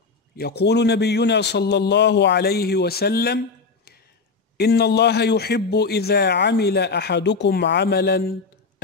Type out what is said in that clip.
يقول نبينا صلى الله عليه وسلم: إن الله يحب إذا عمل أحدكم عملا.